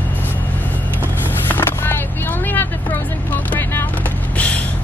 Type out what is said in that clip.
Alright, we only have the frozen Coke right now.